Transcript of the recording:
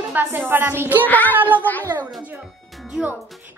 Va a ser para mí. ¿Quién va a ganar los 2.000 euros? Yo.